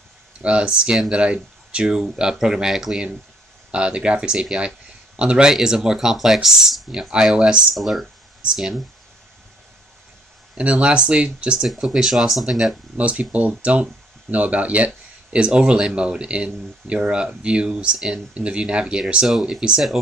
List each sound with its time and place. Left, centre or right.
0.4 s speech: centre
7.7 s speech: centre
10.6 s speech: centre
12.9 s speech: right